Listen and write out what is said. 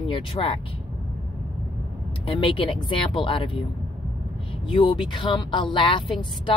In your track and make an example out of you. You will become a laughing stock.